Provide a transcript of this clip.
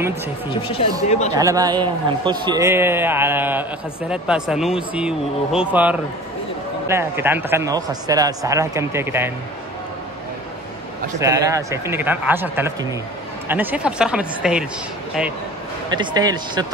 ما أنتم شايفين. شوف شاشة قد إيه بقى. تعالى بقى إيه هنخش إيه على غسالات بقى سانوسي وهوفر. لا يا جدعان دخلنا اهو غسالة سعرها كام دي يا جدعان؟ سعرها شايفين يا جدعان 10000 جنيه. أنا شايفها بصراحة ما تستاهلش، اهي ما تستاهلش.